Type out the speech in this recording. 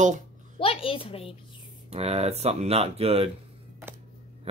What is rabies? It's something not good.